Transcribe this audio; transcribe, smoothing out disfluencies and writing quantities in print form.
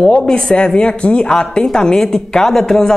Observem aqui atentamente cada transação.